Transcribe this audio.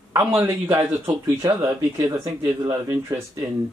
I'm going to let you guys just talk to each other because I think there's a lot of interest in